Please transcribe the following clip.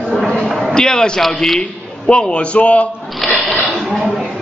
第二个小题问我说。